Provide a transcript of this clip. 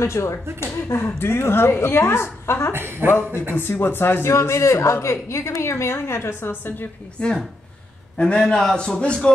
A jeweler. Do you have a piece? Uh-huh. Well, you can see what size it is. You want me to? I'll get you. Give me your mailing address and I'll send you a piece. Yeah. And then, so this goes.